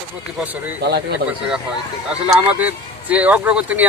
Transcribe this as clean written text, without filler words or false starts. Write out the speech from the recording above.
প্রতি বছরই একবার করে হয়, কিন্তু আসলে আমাদের যে অগ্রগতি নিয়ে।